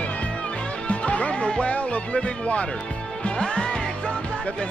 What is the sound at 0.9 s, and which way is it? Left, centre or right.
Speech, left.